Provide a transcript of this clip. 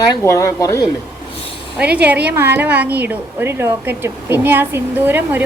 കുറയല്ലേ? ഒരു ചെറിയ മാല വാങ്ങിയിടൂ, ഒരു ലോക്കറ്റും, പിന്നെ ആ സിന്ദൂരം ഒരു.